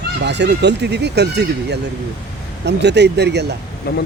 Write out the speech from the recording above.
ಭಾಷೆನೂ ಕಲ್ತಿದ್ದೀವಿ, ಕಲಿಸಿದ್ದೀವಿ ಎಲ್ಲರಿಗೂ, ನಮ್ಮ ಜೊತೆ ಇದ್ದವರಿಗೆಲ್ಲ. ನಮ್ಮ.